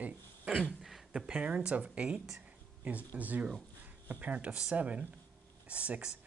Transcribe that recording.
8. The parent of 8 is 0. The parent of 7 is 6.